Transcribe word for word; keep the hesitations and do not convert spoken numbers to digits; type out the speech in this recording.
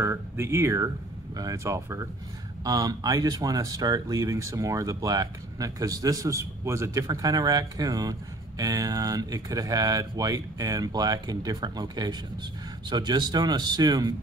The ear, uh, it's all fur. Um, I just wanna start leaving some more of the black, because this was, was a different kind of raccoon and it could have had white and black in different locations. So just don't assume.